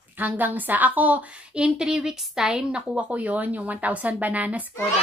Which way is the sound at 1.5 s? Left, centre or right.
Right.